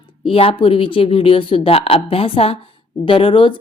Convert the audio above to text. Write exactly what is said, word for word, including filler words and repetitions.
यापूर्वीचे व्हिडिओसुद्धा अभ्यासा. दररोज.